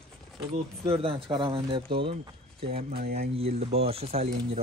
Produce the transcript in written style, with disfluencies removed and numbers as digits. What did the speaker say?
O'zi 34 dan chiqaraman deyapti o'g'lim. Keyin mana yangi yilni boshi sal yengilroq.